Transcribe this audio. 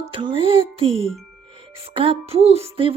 Котлети з капусти.